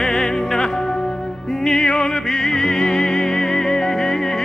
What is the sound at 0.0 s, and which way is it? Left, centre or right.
Music, centre.